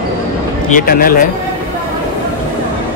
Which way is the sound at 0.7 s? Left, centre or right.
Left.